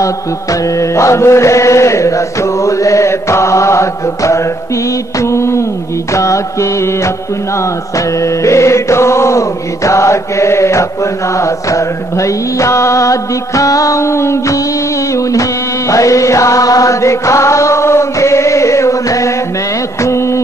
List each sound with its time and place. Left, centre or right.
0.7 s chant: left
8.2 s chant: left
15.9 s chant: left
20.0 s music: left